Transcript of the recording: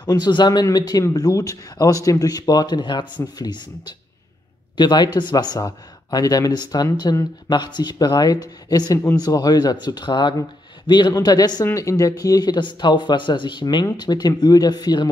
Und zusammen mit dem Blut aus dem durchbohrten Herzen fließend. Geweihtes Wasser, einer der Ministranten macht sich bereit, es in unsere Häuser zu tragen, während unterdessen in der Kirche das Taufwasser sich mengt mit dem Öl der Firmung.